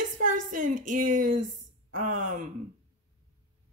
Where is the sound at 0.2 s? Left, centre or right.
Right.